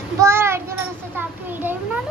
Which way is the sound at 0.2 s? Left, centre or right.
Centre.